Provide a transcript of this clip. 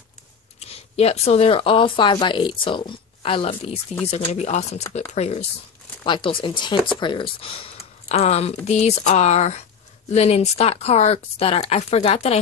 Yep, so they're all 5 by 8, so I love these. These are going to be awesome to put prayers, like those intense prayers. These are linen stock cards that I forgot that I